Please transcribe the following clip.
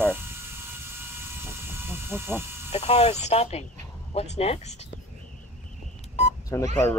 Car. Come on, come on, come on, come on. The car is stopping. What's next? Turn the car.